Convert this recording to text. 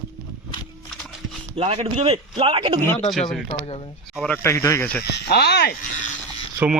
লালাকে ঢুকে যাবে, লালাকে ঢুকে যাবে। আবার একটা হিট হয়ে গেছে। আয়। সোমু।